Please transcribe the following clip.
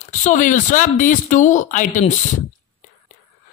So we will swap these two items.